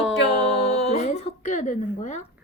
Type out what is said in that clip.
섞여. 왜 섞여야 되는 거야?